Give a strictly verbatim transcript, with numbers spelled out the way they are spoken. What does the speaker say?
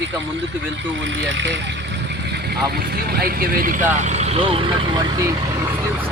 వేదిక ముందుకు వెళ్తూ ఉంది అంటే ఆ ముస్లిం ఐక్య వేదికలో ఉన్నటువంటి ముస్లిం.